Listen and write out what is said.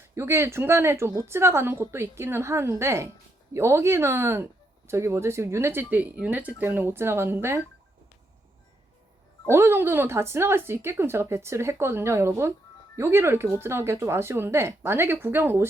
요게 중간에 좀 못 지나가는 곳도 있기는 한데 여기는 저기 뭐지, 지금 윤회지 때문에 못 지나가는데 어느 정도는 다 지나갈 수 있게끔 제가 배치를 했거든요, 여러분. 여기를 이렇게 못 지나가기가 좀 아쉬운데 만약에 구경을